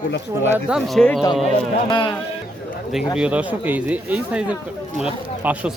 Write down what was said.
দাম সেই দাম। দেখি প্রিয় দর্শক, এই যে এই সাইজের মানে 500।